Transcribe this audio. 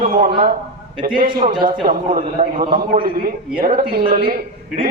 ಯಥೇಚ್ಛವಾಗಿ ಜಾಸ್ತಿ ಹಮ್ಮಿಕೊಳ್ಳೋದಿಲ್ಲ. ಇವತ್ತು ಹಮ್ಮಿಕೊಂಡಿದ್ವಿ. 2 ತಿಂಗಳಲ್ಲಿ ಇಡೀ.